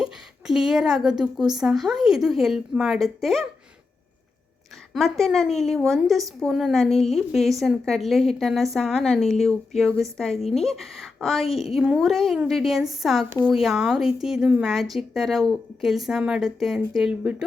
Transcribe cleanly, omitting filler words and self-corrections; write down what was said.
Clear ಆಗೋದಕ್ಕೂ ಸಹ ಇದು help ಮಾಡುತ್ತೆ. ಮತ್ತು ನಾನಿಲ್ಲಿ ಒಂದು ಸ್ಪೂನು ನಾನಿಲ್ಲಿ ಬೇಸನ್ ಕಡಲೆ ಹಿಟ್ಟನ್ನು ಸಹ ನಾನಿಲ್ಲಿ ಉಪಯೋಗಿಸ್ತಾ ಇದ್ದೀನಿ. ಈ ಮೂರೇ ಇಂಗ್ರೀಡಿಯೆಂಟ್ಸ್ ಸಾಕು, ಯಾವ ರೀತಿ ಇದು ಮ್ಯಾಜಿಕ್ ಥರ ಕೆಲಸ ಮಾಡುತ್ತೆ ಅಂತೇಳ್ಬಿಟ್ಟು.